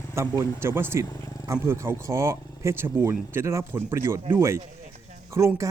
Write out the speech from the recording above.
ตำบลจวสิทธิ์อำเภอเขาค้อเพชรบูรณ์จะได้รับผลประโยชน์ด้วย โครงการ